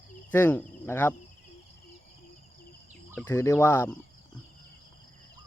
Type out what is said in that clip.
ซึ่งนะครับ ก็ถือได้ว่า